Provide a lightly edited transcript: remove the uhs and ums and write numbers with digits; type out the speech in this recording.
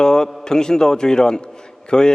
평신도 주일은 교회